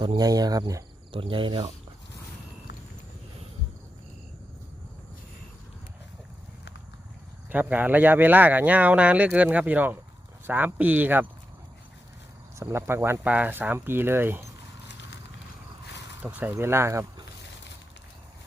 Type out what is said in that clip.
ต้นใหญ่แล้วครับเนี่ยต้นใหญ่แล้ว ครับกระยะเวลาก็ยาวนานเหลือเกินครับพี่น้อง3 ปีครับ สำหรับผักหวานปลา3 ปีเลย ต้องใส่เวลาครับ